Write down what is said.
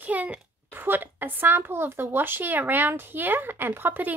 can put a sample of the washi around here and pop it